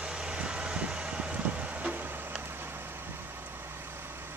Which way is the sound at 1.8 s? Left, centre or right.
Right.